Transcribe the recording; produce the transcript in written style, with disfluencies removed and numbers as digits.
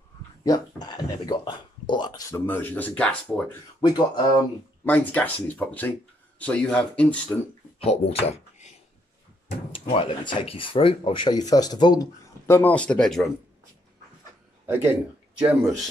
Yep, and there we got, oh, that's an immersion, that's a gas boy. We got mains gas in this property, so you have instant hot water. Right, let me take you through. I'll show you first of all the master bedroom. Again, generous.